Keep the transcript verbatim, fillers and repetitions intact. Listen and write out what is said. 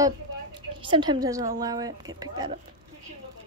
He sometimes doesn't allow it. Okay, pick that up.